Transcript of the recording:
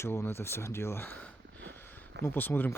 Он это все дело. Ну, посмотрим.